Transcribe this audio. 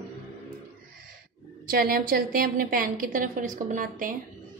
चलें अब चलते हैं अपने पैन की तरफ और इसको बनाते हैं।